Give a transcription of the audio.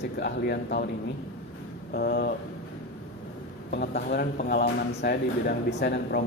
Keahlian tahun ini, pengetahuan dan pengalaman saya di bidang desain dan